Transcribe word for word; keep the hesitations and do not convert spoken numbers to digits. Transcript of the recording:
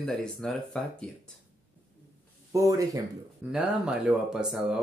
That is not a fact yet. Por ejemplo, nada malo ha pasado.